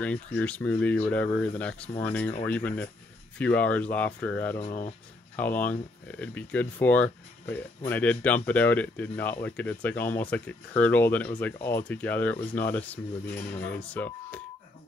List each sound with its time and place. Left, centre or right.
0.0 s speech: centre
4.6 s speech: left
5.3 s speech: centre